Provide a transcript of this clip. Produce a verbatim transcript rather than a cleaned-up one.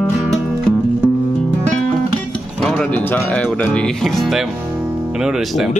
Emang udah di eh udah di stem. Ini udah di stem.